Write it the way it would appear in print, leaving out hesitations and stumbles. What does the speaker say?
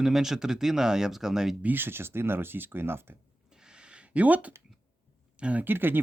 Не менше третина, я б сказав, навіть більша частина російської нафти. І от кілька днів.